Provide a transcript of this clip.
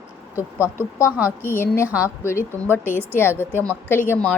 ತುಪ್ಪ ಹಾಕಿ, ಎಣ್ಣೆ ಹಾಕಬೇಡಿ, ತುಂಬ ಟೇಸ್ಟಿ ಆಗುತ್ತೆ ಮಕ್ಕಳಿಗೆ.